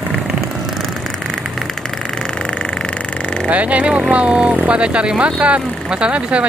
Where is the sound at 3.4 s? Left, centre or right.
Right.